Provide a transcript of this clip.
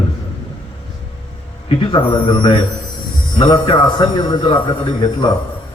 किती चांगला निर्णय. मला वाटतं असा निर्णय जर आपल्याकडे घेतला.